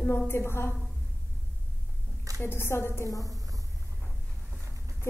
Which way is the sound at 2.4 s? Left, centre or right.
Left.